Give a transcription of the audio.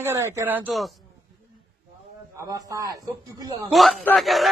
করে কেরানচস। আবার সাই সত্যি খুললাম। কোস্তা।